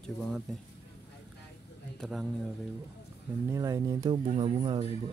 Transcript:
Lucu banget nih. Terang nih Bapak Ibu. Dan ini lainnya itu bunga-bunga Bapak Ibu.